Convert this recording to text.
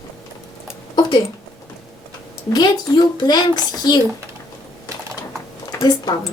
Ух ти! Get you planks here. Respawn.